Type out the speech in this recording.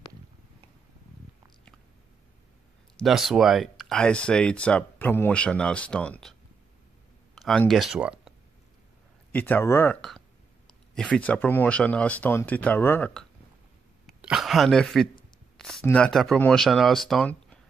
That's why I say it's a promotional stunt. And guess what? It a work. If it's a promotional stunt, it a work. And if it's not a promotional stunt,